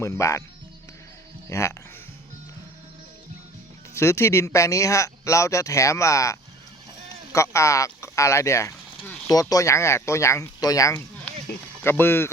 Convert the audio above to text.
10,000 บาท นี่ฮะ ซื้อที่ดินแปลงนี้ฮะ เราจะแถม ก็อะไรเดี๋ยว ตัวหยังอ่ะตัวหยัง กระบือ